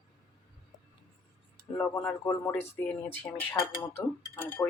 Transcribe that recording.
লবণ আর গোলমরিচ দিয়ে নিয়েছি আমি স্বাদ মতো, মানে।